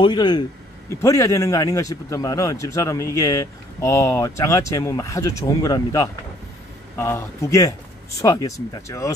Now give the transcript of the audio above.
오이를 버려야 되는 거 아닌가 싶었더만은 집사람은 이게 장아찌 해먹으면 아주 좋은 거랍니다. 두 개 수확했습니다. 저.